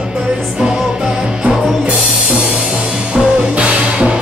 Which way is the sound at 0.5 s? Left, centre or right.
Centre.